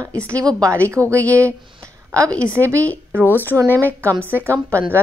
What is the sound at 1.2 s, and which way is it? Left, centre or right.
Speech, left.